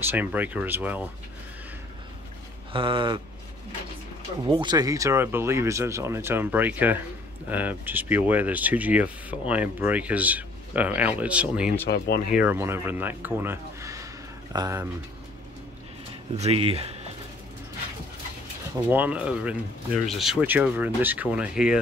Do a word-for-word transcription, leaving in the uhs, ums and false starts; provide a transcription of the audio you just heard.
Same breaker as well. Uh, water heater, I believe, is on its own breaker. Uh, just be aware there's two G F I breakers, uh, outlets on the inside, one here and one over in that corner. Um, the one over in, there is a switch over in this corner here.